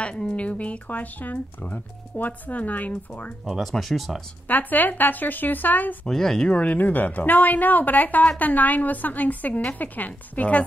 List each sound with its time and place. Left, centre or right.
0.0 s speech: centre
3.4 s speech: centre
4.5 s speech: left
6.0 s speech: centre
6.5 s speech: left
6.8 s speech: left